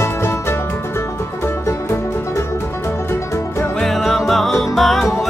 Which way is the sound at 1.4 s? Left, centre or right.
Left.